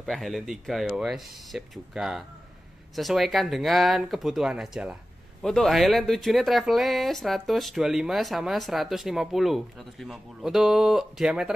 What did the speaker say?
Highline 3 ya wes sip juga. Sesuaikan dengan kebutuhan aja lah. Untuk Highline 7 ini travelnya 125 sama 150. 150. Untuk diameter.